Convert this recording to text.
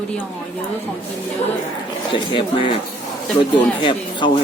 ดีหอเยอะของกินเยอะ แต่แคบมาก รถยนต์แทบเข้า